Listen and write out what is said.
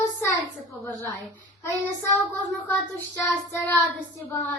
Серце побажає. Хай несе у кожну хату щастя, радості багато.